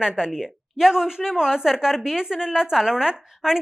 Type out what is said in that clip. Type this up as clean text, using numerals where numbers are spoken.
आली आहे. या घोषणेमुळे सरकार BSNL ला चालवण्यात आणि